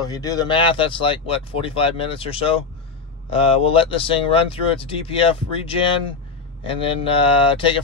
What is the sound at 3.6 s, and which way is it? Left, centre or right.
Speech, centre.